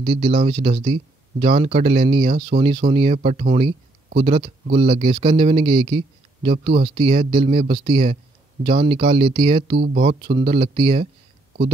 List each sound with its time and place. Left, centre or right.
0.0 s speech: right